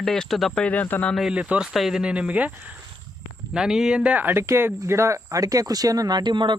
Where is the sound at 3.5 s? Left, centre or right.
Centre.